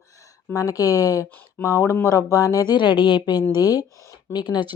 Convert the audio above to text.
మనకి మామిడి మురబ్బా అనేది రెడీ అయిపోయింది. మీకు నచ్చిన.